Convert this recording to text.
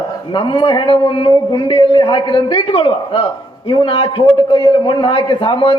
ನಮ್ಮ ಹೆಣವನ್ನು ಗುಂಡಿಯಲ್ಲಿ ಹಾಕಿದಂತೆ ಇಟ್ಕೊಳ್ಳುವ. ಇವನ ಆ ಚೋಟ ಕೈಯಲ್ಲಿ ಮಣ್ಣು ಹಾಕಿ ಸಾಮಾನ್ಯ.